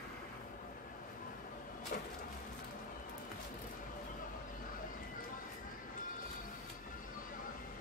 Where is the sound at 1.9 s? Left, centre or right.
Left.